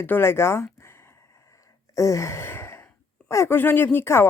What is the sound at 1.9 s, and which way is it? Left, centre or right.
Sigh, left.